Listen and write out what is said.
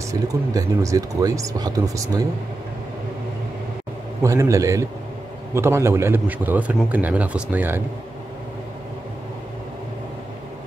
السيليكون دهنينه زيت كويس وحاطينه في صينية، وهنملى القالب. وطبعا لو القالب مش متوافر ممكن نعملها في صينية عادي.